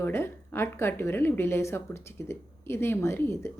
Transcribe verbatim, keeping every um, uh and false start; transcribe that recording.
ஆட்காட்டி விரல் இப்படி லேசாக பிடிச்சிக்குது. இதே மாதிரி இது.